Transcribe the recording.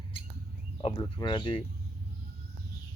Upload করে দিই।